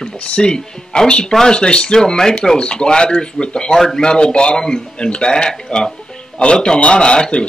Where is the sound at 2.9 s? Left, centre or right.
Left.